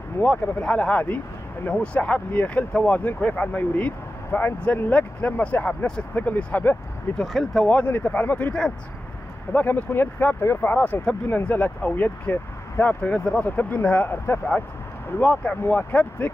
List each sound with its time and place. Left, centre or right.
0.2 s speech: centre
7.2 s speech: centre
7.8 s speech: left